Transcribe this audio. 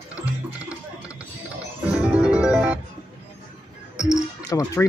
Come on, 3.